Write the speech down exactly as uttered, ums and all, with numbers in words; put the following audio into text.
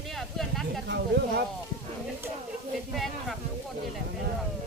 เนี่ยเพื่อนนัดกันที่กกอก เป็นแฟนคลับทุกคนนี่แหละแฟนคลับ